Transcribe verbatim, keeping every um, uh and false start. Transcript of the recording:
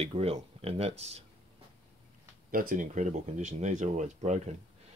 Grill, and that's that's in incredible condition. These are always broken.